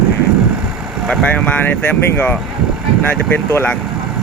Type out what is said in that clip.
ไปไปมาๆในแซมมิ่งก็ น่าจะเป็นตัวหลัก